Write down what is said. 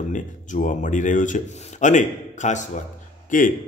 તમને જોવા મળી રહ્યો છે. અને ખાસ વાત કે